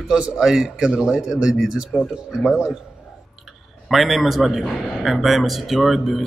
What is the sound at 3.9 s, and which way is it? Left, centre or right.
A man's voice, centre.